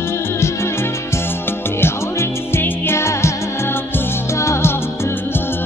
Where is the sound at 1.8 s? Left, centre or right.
Left.